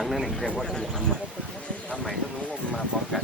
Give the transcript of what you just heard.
นั่นเองเรียกว่าคือทำใหม่ ทำใหม่ก็รู้ว่ามันมาพร้อมกัน